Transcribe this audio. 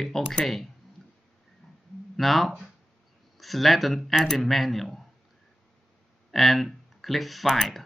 OK. Now select the edit menu and click Find.